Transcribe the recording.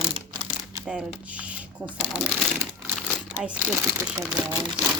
Telch. Kung sa ano ito. Ice cube ito siya, guys.